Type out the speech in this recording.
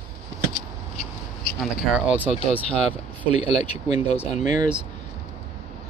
And the car also does have fully electric windows and mirrors.